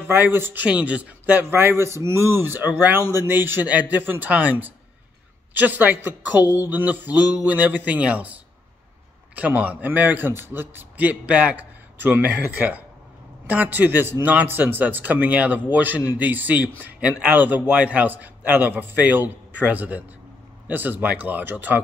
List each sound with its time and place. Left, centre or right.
0.0 s a man's voice: right
0.7 s a man's voice: centre